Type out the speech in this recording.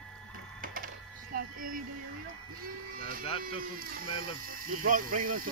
Start area by area. Now that doesn't smell of diesel. Bring it into.